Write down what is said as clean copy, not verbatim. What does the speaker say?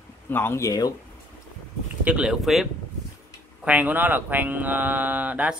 Ngọn dịu, chất liệu phíp. Khoan của nó là khoan đá.